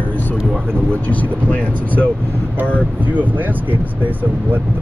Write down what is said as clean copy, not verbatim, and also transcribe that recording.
So when you walk in the woods, you see the plants. And so our view of landscape is based on what the